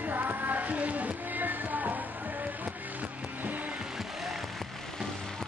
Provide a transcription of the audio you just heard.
I can hear.